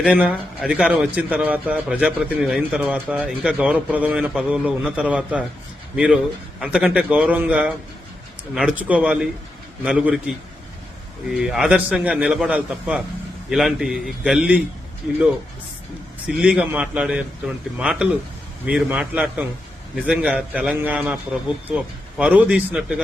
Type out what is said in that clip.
ఏదైనా అధికారం వచ్చిన తర్వాత, ప్రజాప్రతినిధి అయిన తర్వాత, ఇంకా గౌరవప్రదమైన పదవుల్లో ఉన్న తర్వాత మీరు అంతకంటే గౌరవంగా నడుచుకోవాలి, నలుగురికి ఈ ఆదర్శంగా నిలబడాలి తప్ప ఇలాంటి గల్లీలో సిల్లీగా మాట్లాడేటువంటి మాటలు మీరు మాట్లాడటం నిజంగా తెలంగాణ ప్రభుత్వ పరువు తీసినట్టుగా.